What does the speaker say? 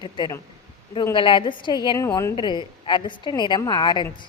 தரும். உங்கள் அதிர்ஷ்ட எண் 1, அதிர்ஷ்ட நிறம் ஆரஞ்சு.